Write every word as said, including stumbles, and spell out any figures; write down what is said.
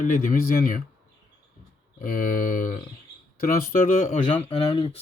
L E D'imiz yanıyor. Ee, transistörde hocam önemli bir kısım.